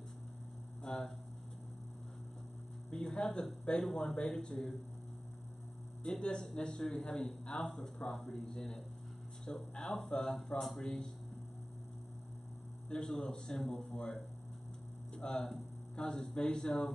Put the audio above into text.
But you have the beta 1, beta 2. It doesn't necessarily have any alpha properties in it. So alpha properties, there's a little symbol for it. Causes vaso.